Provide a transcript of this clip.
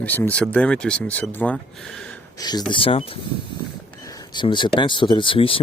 89, 82, 60, 75, 138.